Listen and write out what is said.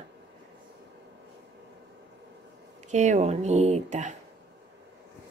Qué bonita.